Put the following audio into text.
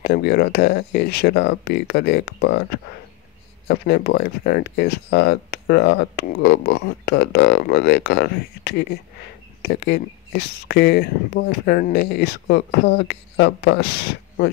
की औरत है। ये शराब पीकर एक बार अपने बॉयफ्रेंड के साथ रात को बहुत ज़्यादा मज़े कर रही थी, लेकिन इसके बॉयफ्रेंड ने इसको कहा कि अब बस।